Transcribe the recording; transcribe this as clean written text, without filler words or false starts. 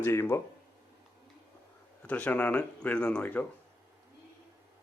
ചെയ്യുമ്പോൾ എത്ര ശതമാനമാണ് വരുന്നത് നോക്കിക്കോ.